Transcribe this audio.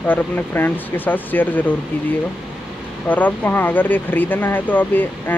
और अपने फ्रेंड्स के साथ शेयर ज़रूर कीजिएगा। और आपको हाँ अगर ये ख़रीदना है तो आप ये।